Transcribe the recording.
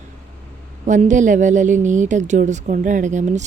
ಒಂದೇ ಲೆವೆಲಲ್ಲಿ ನೀಟಾಗಿ ಜೋಡಿಸ್ಕೊಂಡ್ರೆ ಅಡುಗೆ ಮನೆ.